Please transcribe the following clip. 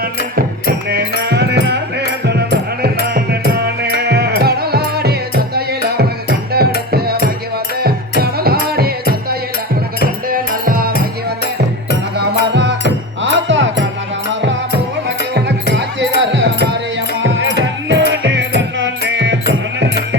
தன்னே நானே நானே தன நானே நானே நானே. கடலாடி சந்தையில உனக்கு கண்டெடுத்து வாங்கி வந்தேன். கடலாடி சந்தையில உனக்கு கண்டு நல்லா வாங்கி வந்தேன். கனகாமரா ஆத்தா கனகாமரா உனக்கு உனக்கு காட்சி தர மாரியம்மா. தன்னானே தன்னானே தானே.